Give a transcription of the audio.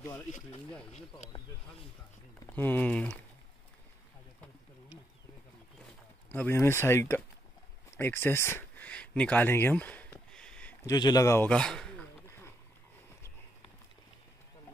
अभी हमें साइड का एक्सेस निकालेंगे हम, जो जो लगा होगा।